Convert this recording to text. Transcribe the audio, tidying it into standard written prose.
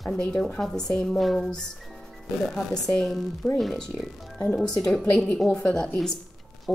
And they don't have the same morals, they don't have the same brain as you. And also don't blame the author that these